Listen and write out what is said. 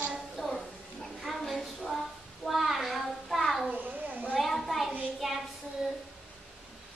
豆，他们说：“哇，好大哦，我要带回家吃。”